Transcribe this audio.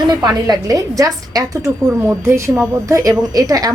পানি লাগলে জাস্ট এতটুকুর মধ্যেই সীমাবদ্ধ এবং এটা।